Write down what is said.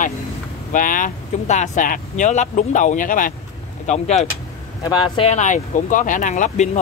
Và chúng ta sạc nhớ lắp đúng đầu nha các bạn, cộng trừ. Và xe này cũng có khả năng lắp pin.